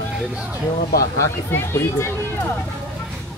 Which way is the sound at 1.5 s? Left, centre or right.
Left.